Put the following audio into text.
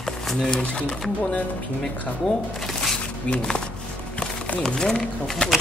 오늘 시킨 콤보는 빅맥하고 윙이 있는 그런 콤보를.